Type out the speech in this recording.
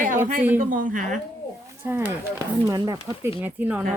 เอาให้มันก็มองหา ใช่ มันเหมือนแบบเขาติดไงที่นอน